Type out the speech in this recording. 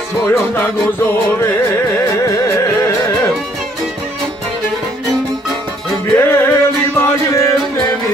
Svojom da go zove. Bijeli magreb ne mi.